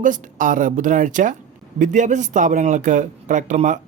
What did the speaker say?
August 6 ബുധനാഴ്ച വിദ്യാഭ്യാസ സ്ഥാപനങ്ങൾക്ക് കളക്ടർമാർ.